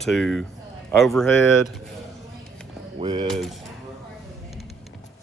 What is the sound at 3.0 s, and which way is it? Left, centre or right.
Speech, centre.